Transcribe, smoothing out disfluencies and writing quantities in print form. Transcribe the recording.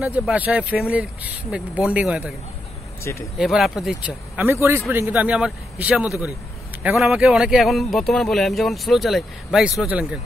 না যে বাসায় ফ্যামিলির বন্ডিং হয়ে থাকে। সেটাই। এবার আপনাদের ইচ্ছা, আমি করি স্পিডিং, কিন্তু আমি আমার হিসাব মতো করি। এখন আমাকে অনেকে এখন বর্তমানে বলে, আমি যখন স্লো চালাই, ভাই স্লো চালান কেন?